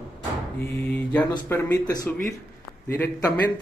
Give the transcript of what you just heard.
Y ya nos permite subir directamente.